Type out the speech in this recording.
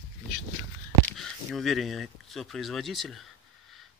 Значит, не уверен, кто производитель.